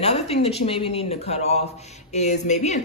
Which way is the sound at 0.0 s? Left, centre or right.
Left.